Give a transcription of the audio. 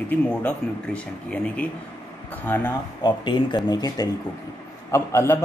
थी mode of nutrition की, यानी कि खाना ऑब्टेन करने के तरीकों की। अब अलग।